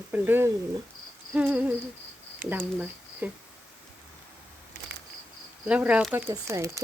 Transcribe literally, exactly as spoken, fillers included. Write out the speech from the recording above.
เป็นเรื่องอยู่เนาะ ดำมา แล้วเราก็จะใส่